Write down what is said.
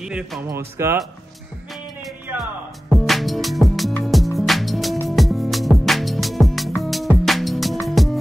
मेरे farm house का main area.